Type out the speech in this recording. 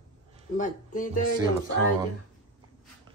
មិននេះទេ សៀលខន។